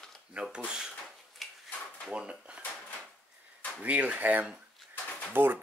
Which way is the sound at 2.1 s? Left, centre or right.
Centre.